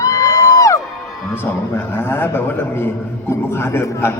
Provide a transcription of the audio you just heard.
ครั้งที่สองมาแปลว่าเรามีกลุ่มลูกค้าเดิมเป็น target.